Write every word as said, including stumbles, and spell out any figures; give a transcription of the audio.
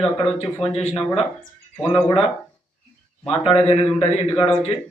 అక్కడ వచ్చి ఫోన్ చేసినా కూడా ఫోన్లో కూడా మాట్లాడేది అనేది ఉంటుంది. ఇంటికాడ వచ్చి.